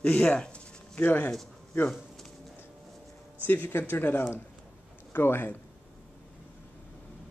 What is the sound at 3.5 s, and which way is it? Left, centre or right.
Speech, left.